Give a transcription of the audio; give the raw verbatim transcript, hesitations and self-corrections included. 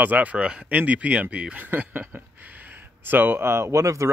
How's that for a N D P M P? So uh, one of the